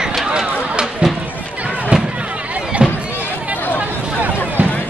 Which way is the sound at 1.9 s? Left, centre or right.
Right.